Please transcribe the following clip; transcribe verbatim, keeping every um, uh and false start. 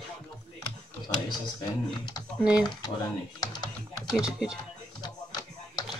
Soll ich es beenden? Nee. Oder nicht? Geht, geht.